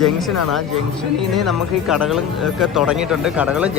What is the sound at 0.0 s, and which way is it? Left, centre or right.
Speech, centre.